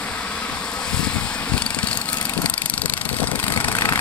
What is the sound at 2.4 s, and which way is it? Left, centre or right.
Vehicle, centre.